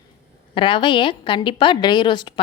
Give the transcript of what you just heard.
ரவையை கண்டிப்பாக dry roast.